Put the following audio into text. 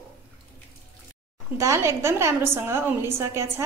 दाल एकदम राम्रोसँग उम्लिसकेको छ।